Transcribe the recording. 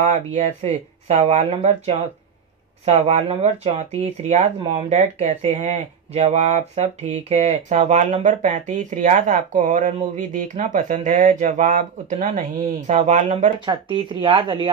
Yes. सवाल number 34, रियाज mom dad कैसे हैं? जवाब सब ठीक है। सवाल नंबर 35, रियाज आपको हॉरर मूवी देखना पसंद है? जवाब उतना नहीं। सवाल नंबर 36, रियाज अली।